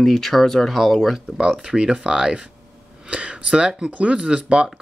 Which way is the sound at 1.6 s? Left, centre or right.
Right.